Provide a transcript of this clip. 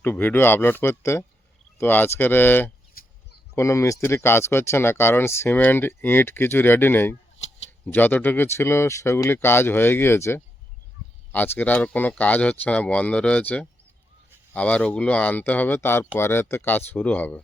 একটু video upload করতে। তো আজকের কোনো মিস্ত্রি কাজ করছে না, কারণ সিমেন্ট ইট কিছু রেডি নেই। যতটুকু ছিল সেগুলি কাজ হয়ে গিয়েছে। আজকের আর কোনো কাজ হচ্ছে না, বন্ধ রয়েছে। আবার ওগুলো আনতে হবে, তারপরে কাজ শুরু হবে।